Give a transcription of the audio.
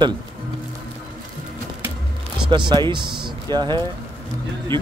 इसका साइज क्या है?